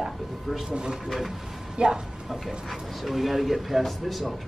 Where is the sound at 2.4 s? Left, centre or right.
Centre.